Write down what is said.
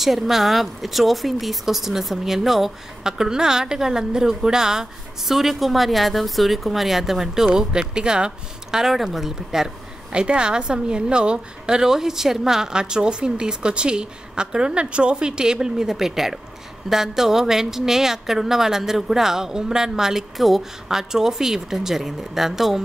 శర్మ ట్రోఫీని తీసుకొస్తున్న సమయంలో అక్కడున్న ఆటగాళ్ళందరూ కూడా సూర్యకుమార్ యాదవ్, సూర్యకుమార్ యాదవ్ అంటూ గట్టిగా అరవడం మొదలుపెట్టారు. అయితే ఆ సమయంలో రోహిత్ శర్మ ఆ ట్రోఫీని తీసుకొచ్చి అక్కడున్న ట్రోఫీ టేబుల్ మీద పెట్టాడు. దాంతో వెంటనే అక్కడున్న వాళ్ళందరూ కూడా ఉమ్రాన్ మాలిక్కు ఆ ట్రోఫీ ఇవ్వటం జరిగింది. దాంతో.